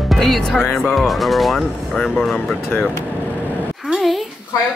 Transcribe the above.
It's hard. Rainbow number 1, rainbow number 2. Hi.